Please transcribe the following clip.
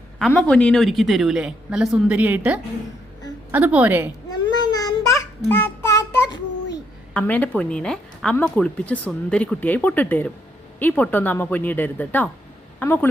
അമ്മ പൊന്നീനെ ഒരുക്കി തരൂലേ നല്ല സുന്ദരിയായിട്ട്? അത് പോരെ? അമ്മേന്റെ പൊന്നീനെ അമ്മ കുളിപ്പിച്ച് സുന്ദരി കുട്ടിയായി പൊട്ടിട്ട് തരും. ഈ പൊട്ടൊന്നും അമ്മ പൊന്നിയിടരുത് കേട്ടോ. അമ്മ.